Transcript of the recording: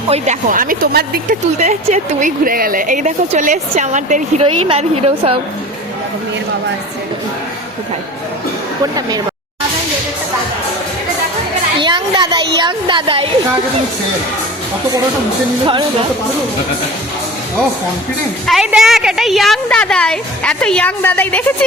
ওই দেখো, আমি তোমার দিকটা তুলতে যাচ্ছি আর তুমি ঘুরে গেলে। এই দেখো, চলে এসছে আমাদের হিরোইন আর হিরো সব। মেয়ের বাবা আসছে। কোথায়? কোনটা মেয়ের বাবা? ইয়াং দাদা, ইয়াং দাদাই। আগে তুমি খেয়ে নাও। অত বড়টা মুখে নিলে ধরো না। পারবো? ও কনফিডেন্স। এই দেখ, এটা ইয়াং দাদাই, এত ইয়াং দাদাই দেখেছিস?